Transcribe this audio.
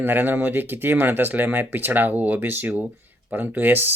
नरेंद्र मोदी कितीही म्हणत असले, मैं पिछडा हूँ, ओबीसी हूँ, परंतु हे.